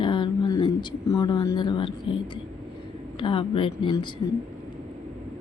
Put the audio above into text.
50 రూపాయల నుంచి 300 వరకు అయితే టాప్ రేట్ నిలిచింది.